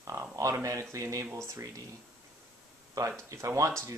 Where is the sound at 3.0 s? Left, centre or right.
Right.